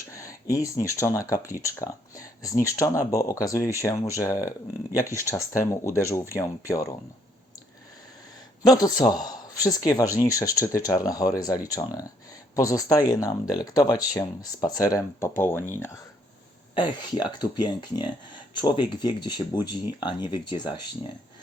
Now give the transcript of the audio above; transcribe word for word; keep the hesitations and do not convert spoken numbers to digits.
I zniszczona kapliczka. Zniszczona, bo okazuje się, że jakiś czas temu uderzył w nią piorun. No to co? Wszystkie ważniejsze szczyty Czarnohory zaliczone. Pozostaje nam delektować się spacerem po połoninach. Ech, jak tu pięknie! Człowiek wie, gdzie się budzi, a nie wie, gdzie zaśnie.